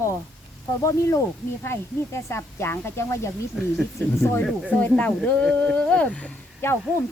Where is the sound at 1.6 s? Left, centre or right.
Left.